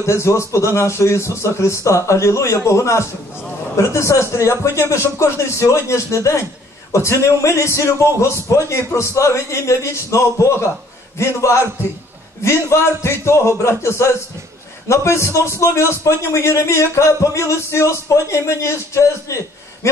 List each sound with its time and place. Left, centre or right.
0.0 s a man's voice: left